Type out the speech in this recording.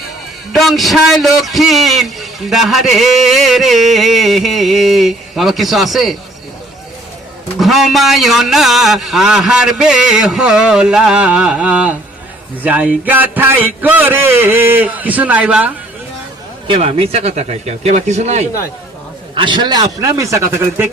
ডংসায় লক্ষিণ দাহারে রে। বাবা কিছু আছে? ঘুমায় না আহার বেহলা জায়গা থাই করে। কিছু নাই বা? কেবা মিথ্যা কথা কয় কেউ? কেবা কিছু নাই? আসলে আপনার মিথ্যা কথা কয়।